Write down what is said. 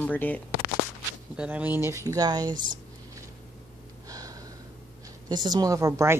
It. But I mean, if you guys, this is more of a bright